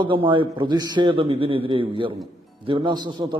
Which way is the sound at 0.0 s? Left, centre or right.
Centre.